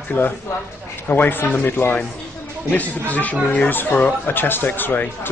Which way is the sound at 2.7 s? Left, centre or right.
Left.